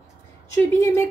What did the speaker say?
Şöyle bir yemek